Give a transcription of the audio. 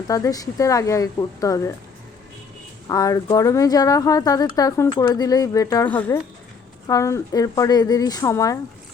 তাদের শীতের আগে আগে করতে হবে। আর গরমে যারা হয় তাদের তো এখন করে দিলেই বেটার হবে, কারণ এরপরে এদেরই সময়।